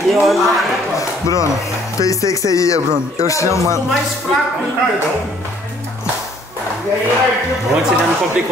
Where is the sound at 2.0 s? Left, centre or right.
Left.